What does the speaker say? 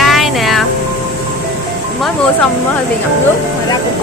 Ai nè, mới mưa xong mới hơi bị ngập nước, ngoài ra cũng.